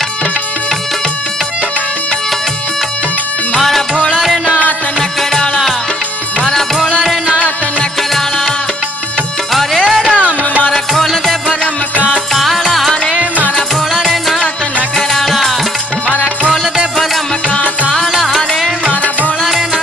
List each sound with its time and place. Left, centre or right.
4.1 s music: centre
7.0 s music: centre
9.5 s music: centre
12.4 s music: centre
17.5 s music: left
18.1 s music: centre